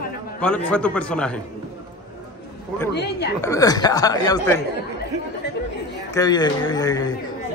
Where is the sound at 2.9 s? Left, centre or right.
Left.